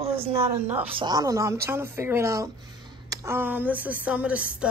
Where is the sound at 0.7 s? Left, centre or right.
Centre.